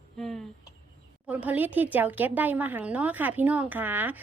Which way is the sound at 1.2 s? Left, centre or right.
Centre.